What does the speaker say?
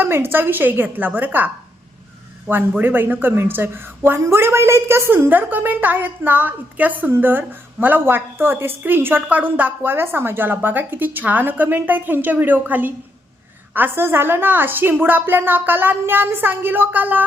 कमेंटचा विषय घेतला बरं का. वानबोडेबाईनं कमेंटचं, वानबोडेबाईला इतक्या सुंदर कमेंट आहेत ना, इतक्या सुंदर, मला वाटतं ते स्क्रीनशॉट काढून दाखवाव्या समाजाला. बघा किती छान कमेंट आहेत ह्यांच्या व्हिडिओ खाली. असं झालं ना, शिंबूड आपल्या नाकाला, ज्ञान सांगी लोकाला.